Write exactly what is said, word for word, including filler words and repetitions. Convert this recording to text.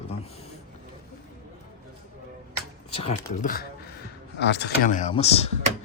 Buradan çıkarttırdık. Artık yan ayağımız.